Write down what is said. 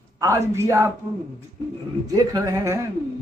आज भी आप देख रहे हैं।